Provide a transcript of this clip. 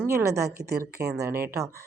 ഭംഗിയുള്ളതാക്കി തീർക്കുക എന്നാണ് കേട്ടോ.